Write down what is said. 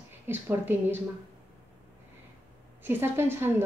es por ti misma. Si estás pensando